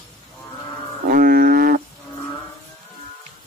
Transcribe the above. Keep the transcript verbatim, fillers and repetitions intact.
(no speech)